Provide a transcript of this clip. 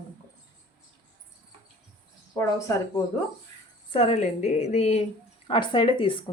పొడవు సరిపోదు, సరేలేండి, ఇది అటు సైడే తీసుకుందాం.